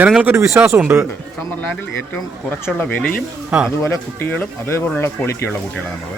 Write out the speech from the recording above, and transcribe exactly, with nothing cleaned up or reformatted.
ജനങ്ങൾക്കൊരു വിശ്വാസമുണ്ട്. സമ്മർലാൻഡിൽ ഏറ്റവും കുറച്ചുള്ള വിലയും അതുപോലെ കുട്ടികളും അതേപോലുള്ള ക്വാളിറ്റിയുള്ള കുട്ടികളാണ് നമ്മൾ.